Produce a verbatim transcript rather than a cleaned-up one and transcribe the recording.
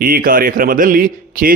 ಈ ಕಾರ್ಯಕ್ರಮದಲ್ಲಿ ಕೆ.